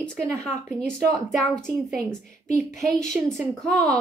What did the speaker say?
It's going to happen. You start doubting things. Be patient and calm.